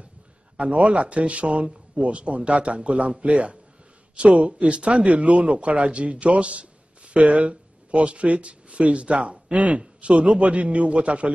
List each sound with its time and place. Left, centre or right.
0.6 s speech: right